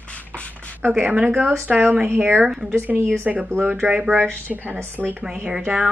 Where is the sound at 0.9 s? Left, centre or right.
Right.